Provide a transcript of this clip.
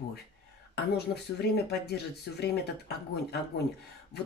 А нужно все время поддерживать, все время этот огонь, огонь. Вот.